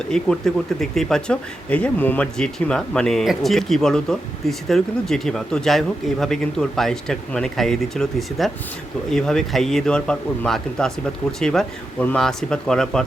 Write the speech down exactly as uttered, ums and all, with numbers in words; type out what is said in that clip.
এই করতে করতে দেখতেই পাচ্ছ এই যে মৌমার জেঠিমা, মানে অ্যাকচুয়ালি কী বলো তো, তৃষিতারও কিন্তু জেঠিমা। তো যাই হোক, এইভাবে কিন্তু ওর পায়েসটা মানে খাইয়ে দিচ্ছিলো তৃষিতা। তো এইভাবে খাইয়ে দেওয়ার পর ওর মা কিন্তু আশীর্বাদ করছে। এবার ওর মা আশীর্বাদ করার পর।